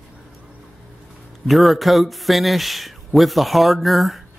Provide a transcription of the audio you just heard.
Duracoat finish with the hardener.